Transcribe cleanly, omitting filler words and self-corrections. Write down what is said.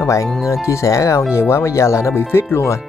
Các bạn chia sẻ ra nhiều quá bây giờ là nó bị fit luôn rồi.